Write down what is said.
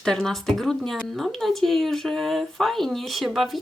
14 grudnia. Mam nadzieję, że fajnie się bawi.